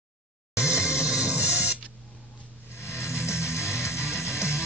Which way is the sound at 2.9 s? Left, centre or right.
Left.